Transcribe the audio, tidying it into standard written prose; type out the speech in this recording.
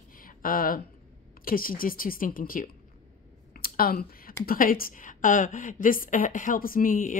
Because she's just too stinking cute. But this helps me.